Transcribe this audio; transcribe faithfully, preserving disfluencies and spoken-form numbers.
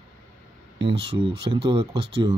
En su centro de cuestión.